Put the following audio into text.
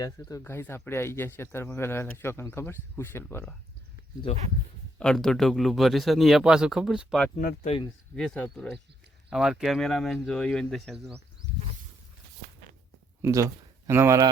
તો ગાઈસ, આપણે આવી ગયા છે અત્યારમાં વહેલા વહેલા. શોખન ખબર છે, કુશલ ભરવા. જો, અડધો ઢગલું ભર્યું છે ને એ પાછું ખબર છે, પાર્ટનર થઈને વેસાતું રહે છે. અમારા કેમેરામેન જો, એ દશા જો જો, અને અમારા.